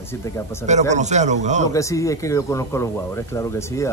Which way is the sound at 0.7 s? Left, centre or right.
Right.